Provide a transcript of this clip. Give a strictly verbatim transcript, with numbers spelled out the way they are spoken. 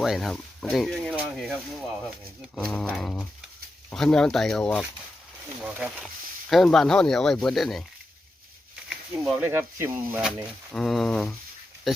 ไว้นะครับ มันจึง เรื่องนี้นอนเห็นครับไม่บอกครับเห็น อ๋อ คันแม่มันไตก็เอาออก จิ้มบอกครับ ให้มันบ้านเฮานี่เอาไว้เบิดได้นี่ จิ้มบอกเลยครับชิมมานี่ อืม